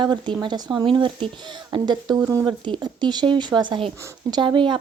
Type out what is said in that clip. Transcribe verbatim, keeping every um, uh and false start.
वरती, माझ्या स्वामींवरती आणि दत्तगुरूंवरती अतिशय विश्वास आहे. ज्यावेळी.